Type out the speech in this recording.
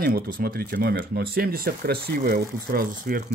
Вот тут смотрите, номер 070 красивый, а вот тут сразу сверху.